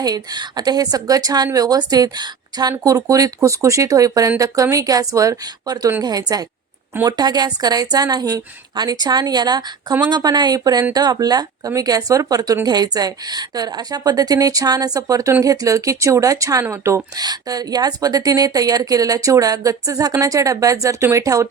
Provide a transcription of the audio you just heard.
आहेत. आता हे सगळं छान व्यवस्थित छान कुरकुरीत खुसखुशीत होईपर्यंत कमी गॅसवर परतून घ्यायचं आहे. मोठा गॅस करायचा नाही आणि छान याला खमंगपणा येईपर्यंत आपल्याला कमी गॅसवर परतून घ्यायचं आहे. तर अशा पद्धतीने छान असं परतून घेतलं की चिवडा छान होतो. तर याच पद्धतीने तयार केलेला चिवडा गच्च झाकणाच्या डब्यात जर तुम्ही ठेवता.